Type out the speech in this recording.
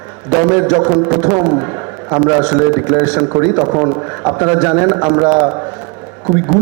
দমের যখন প্রথম আমরা আসলে ডিক্লারেশন করি, তখন আপনারা জানেন আমরা খুবই।